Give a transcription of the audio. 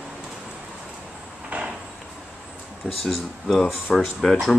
This is the first bedroom.